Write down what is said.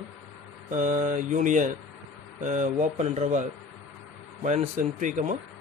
Union open interval minus infinity comma.